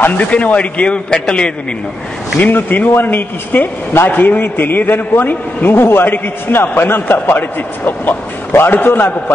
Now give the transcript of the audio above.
అందుకని వాడికి ఏమి పెట్టలేదు. నిన్ను తిను అని నీకు ఇస్తే నాకేమీ తెలియదనుకోని నువ్వు వాడికి ఇచ్చి నా పని అంతా పాడు చేసావమ్మా. వాడితో నాకు.